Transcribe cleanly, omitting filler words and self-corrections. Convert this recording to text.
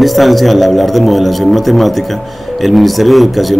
Instancia, al hablar de modelación matemática, el Ministerio de Educación.